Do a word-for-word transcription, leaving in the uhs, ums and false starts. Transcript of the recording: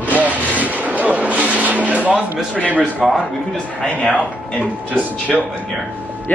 As long as Mister Neighbor is gone, we can just hang out and just chill in here.